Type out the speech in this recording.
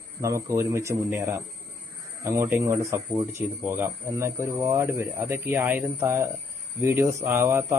നമുക്ക് ഒരുമിച്ച് മുന്നേറാം, അങ്ങോട്ടും ഇങ്ങോട്ടും സപ്പോർട്ട് ചെയ്ത് പോകാം എന്നൊക്കെ ഒരുപാട് പേര്. അതൊക്കെ ഈ 1000 വീഡിയോസ് ആവാത്ത.